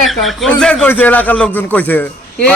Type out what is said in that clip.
যে কইছে, এলাকার লোকজন কইছে।